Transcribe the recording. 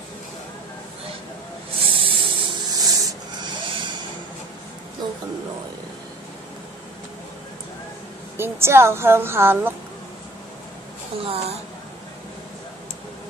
撈咁耐，然之後向下碌，向下。